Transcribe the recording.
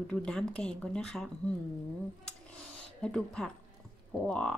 ดูน้ำแกงก่อนนะคะ แล้วดูผัก ว้า